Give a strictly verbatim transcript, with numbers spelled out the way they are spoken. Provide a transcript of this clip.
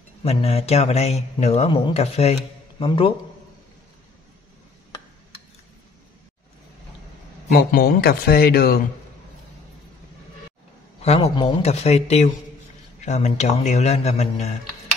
Mình cho vào đây nửa muỗng cà phê mắm ruốc, một muỗng cà phê đường, khoảng một muỗng cà phê tiêu. Rồi mình trộn đều lên và mình.